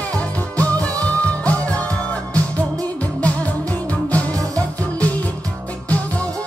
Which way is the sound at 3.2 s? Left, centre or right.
Left.